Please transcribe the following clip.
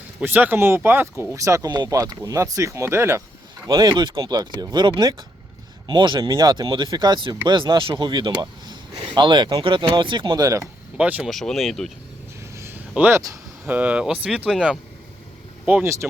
У всякому випадку, на цих моделях вони йдуть в комплекті. Виробник може міняти модифікацію без нашого відома. Але конкретно на цих моделях бачимо, що вони йдуть. LED освітлення повністю.